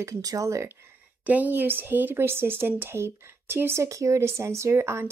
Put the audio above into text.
The controller. Then use heat-resistant tape to secure the sensor onto.